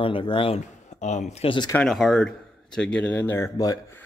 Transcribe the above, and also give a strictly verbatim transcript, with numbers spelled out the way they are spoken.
On the ground, um, because it's kind of hard to get it in there. But